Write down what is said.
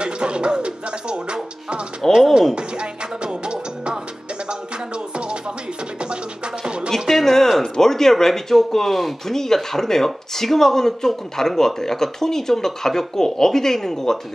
오. 이때는 월디의 랩이 조금 분위기가 다르네요. 지금하고는 조금 다른 것 같아요. 약간 톤이 좀 더 가볍고 up이 돼 있는 것 같은.